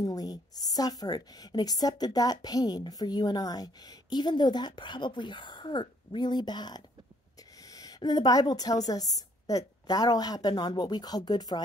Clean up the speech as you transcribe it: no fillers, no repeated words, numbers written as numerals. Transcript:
Suffered and accepted that pain for you and I, even though that probably hurt really bad. And then the Bible tells us that that all happened on what we call Good Friday.